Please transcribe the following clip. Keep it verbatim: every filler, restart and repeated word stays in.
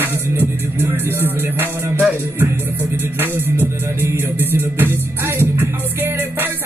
Bitch, you know that it weed. This shit really hard, I make it look easy. What the fuck is the drugs? You know that I need a bitch in the business. Ay, I was scared at first.